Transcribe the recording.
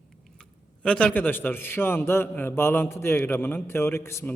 Evet arkadaşlar, şu anda bağlantı diyagramının teorik kısmında.